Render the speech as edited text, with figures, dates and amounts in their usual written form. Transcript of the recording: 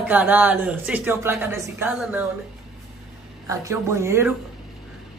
Caralho. Vocês têm uma placa dessa em casa? Não, né? Aqui é o banheiro.